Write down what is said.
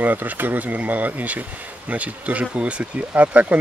Вона трошки розмір мала інший, значить, теж по висоті. А так вони.